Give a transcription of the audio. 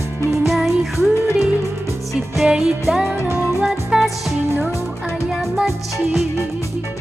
見ないふりしていたの私の過ち。